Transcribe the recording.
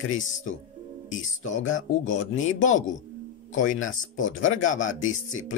Kristu i stoga ugodniji Bogu, koji nas podvrgava disciplini.